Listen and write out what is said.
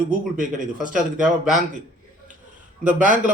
Google Pay கிடையாது. First அதுக்கு தேவை பேங்க்கு. இந்த பேங்க்கில்.